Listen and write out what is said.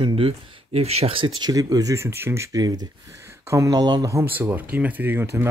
Gündür. Ev şəxsi tikilib, özü üçün tikilmiş bir evdir. Kommunalların da hamısı var. Qiymət video yönetimi.